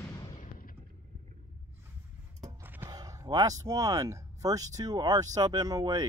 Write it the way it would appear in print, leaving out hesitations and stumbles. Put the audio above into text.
Last one. First two are sub MOA.